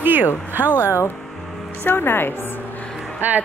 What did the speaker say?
View. Hello. So nice.